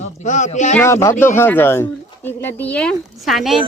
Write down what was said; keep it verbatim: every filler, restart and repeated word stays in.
না, ভাত দিয়েও খাওয়া যায়। এগুলো দিয়ে সানে।